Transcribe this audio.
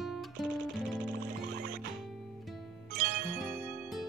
(no speech)